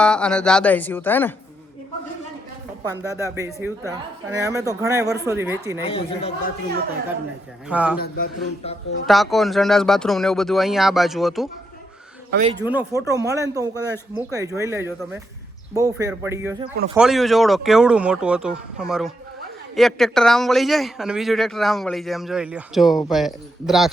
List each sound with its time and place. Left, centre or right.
0.0 s a man's voice: centre
2.8 s speech: centre
5.8 s speech: centre
7.7 s a man's voice: centre
8.0 s a man's voice: left
9.0 s a man's voice: centre
12.3 s speech: right
12.6 s a man's voice: centre